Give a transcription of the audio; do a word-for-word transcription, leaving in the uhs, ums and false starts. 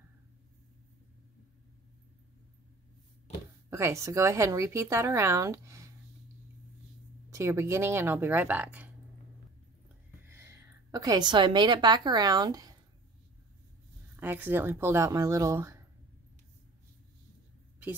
Okay, so go ahead and repeat that around to your beginning, and I'll be right back. Okay, so I made it back around. I accidentally pulled out my little piece.